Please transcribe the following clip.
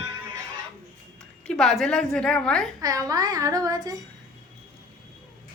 কি বাজে লাগছে রে আমায়। আর আমায় আরো বাজে।